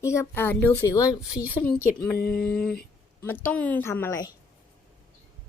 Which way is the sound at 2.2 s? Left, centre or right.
Left.